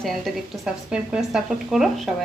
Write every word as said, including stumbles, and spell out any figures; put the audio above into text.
চ্যানেলটাকে একটু সাবস্ক্রাইব করে সাপোর্ট করো সবাই।